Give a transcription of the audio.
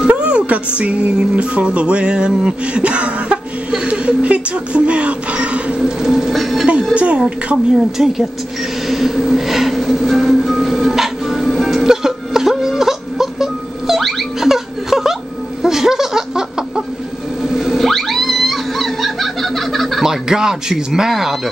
Ooh, cutscene for the win. He took the map. They dared come here and take it. My god, she's mad!